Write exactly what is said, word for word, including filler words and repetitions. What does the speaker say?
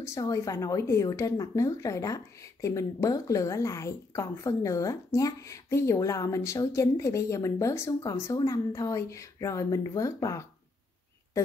Sôi và nổi đều trên mặt nước rồi đó, thì mình bớt lửa lại còn phân nửa nhé. Ví dụ lò mình số chín thì bây giờ mình bớt xuống còn số năm thôi, rồi mình vớt bọt. Từ.